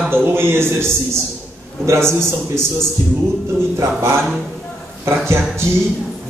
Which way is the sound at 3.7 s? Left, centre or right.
Right.